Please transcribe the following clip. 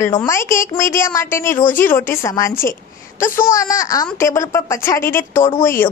Mike એક media માટેની રોજી રોટી સમાન છે, તો શું આના આમ ટેબલ પર પછાડીને તોડવું એ?